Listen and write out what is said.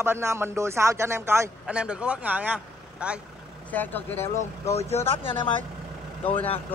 Bên mình đùi sau cho anh em coi, anh em đừng có bất ngờ nha. Đây, xe cực kỳ đẹp luôn, đùi chưa tách nha anh em ơi. Đùi nè.